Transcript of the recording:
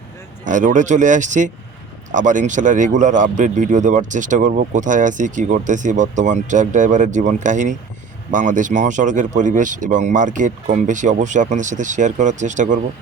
রোডে চলে আসছি। আবার ইনশাল্লাহ regular update video দেওয়ার চেষ্টা করব, কোথায় আছি, কি করতেছি, বর্তমান ট্রাক ড্রাইভারের জীবন কাহিনী, বাংলাদেশ মহাসড়কের পরিবেশ এবং মার্কেট কম বেশি অবশ্যই আপনাদের সাথে শেয়ার করার চেষ্টা করব।